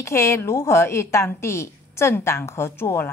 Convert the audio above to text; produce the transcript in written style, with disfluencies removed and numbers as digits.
如何与当地政党合作？